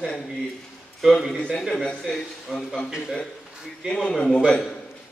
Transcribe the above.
And he showed me, he sent a message on the computer. It came on my mobile.